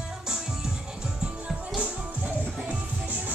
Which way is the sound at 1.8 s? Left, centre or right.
Right.